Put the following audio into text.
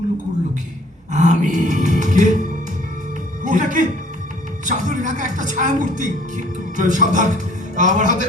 করলো কে? আমি। কে? ওটা কে? চাদরে ঢাকা একটা ছায়ামূর্তি। সাবধান, আমার হাতে।